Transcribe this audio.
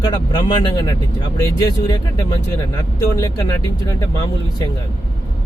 అక్కడ బ్రహ్మాండంగా నటించాడు. అప్పుడు ఎస్జే సూర్య కంటే మంచిగా నత్తోని లెక్క నటించడం అంటే మామూలు విషయం కాదు.